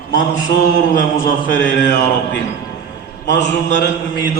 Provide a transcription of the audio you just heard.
Mansur ve muzaffer eyle ya Rabbi. Mazlumların ümidi.